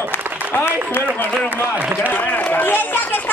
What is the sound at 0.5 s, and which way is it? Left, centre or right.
Speech, left.